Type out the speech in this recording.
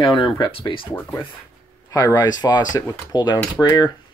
Counter and prep space to work with. High-rise faucet with the pull-down sprayer.